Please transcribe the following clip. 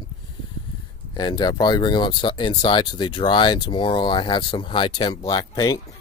And probably bring them up inside so they dry. And tomorrow I have some high temp black paint.